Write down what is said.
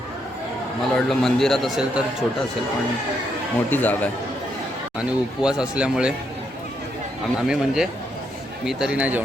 मला वाटलं मंदिरात असेल तर छोटं असेल, पण मोठी जागा आहे. आणि उपवास असल्यामुळे आम्ही म्हणजे मी तरी नाही जेवणार.